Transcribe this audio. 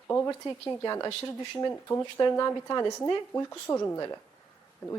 Overthinking yani aşırı düşünmenin sonuçlarından bir tanesi ne? Uyku sorunları. Yani